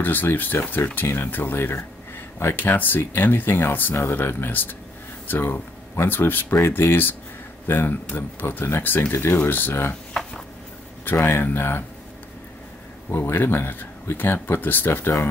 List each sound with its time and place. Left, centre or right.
0.0 s speech: left
11.1 s speech: left
13.1 s speech: left